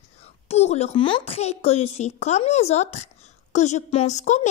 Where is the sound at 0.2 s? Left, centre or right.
Left.